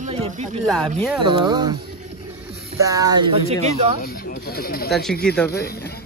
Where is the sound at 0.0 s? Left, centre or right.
Right.